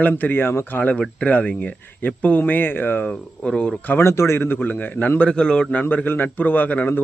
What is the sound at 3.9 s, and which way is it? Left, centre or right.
A man's voice, left.